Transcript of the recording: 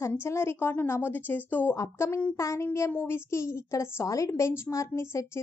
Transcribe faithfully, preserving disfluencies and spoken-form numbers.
సంచలన రికార్డును నమోదు చేస్తూ upcoming pan India movies కి ఇక్కడ solid bench mark ని సెట్.